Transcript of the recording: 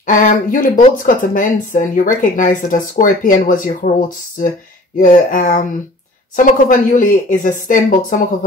Jullie Boogschutter mensen, you recognize that a scorpion was your grootste, sommige van jullie is een steenbok, sommige van